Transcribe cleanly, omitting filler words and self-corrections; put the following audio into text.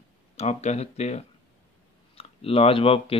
आप कह सकते हैं लाजवाब।